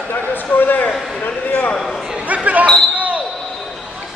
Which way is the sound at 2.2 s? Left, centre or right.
Right.